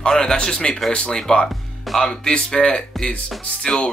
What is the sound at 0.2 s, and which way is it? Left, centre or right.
Speech, centre.